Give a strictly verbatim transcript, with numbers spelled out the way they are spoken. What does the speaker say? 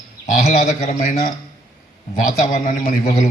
ఆహ్లాదకరమైన వాతావరణాన్ని మనం ఇవ్వగలుగుతాం.